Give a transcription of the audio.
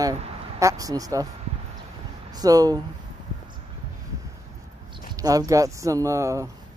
Apps and stuff. So I've got some.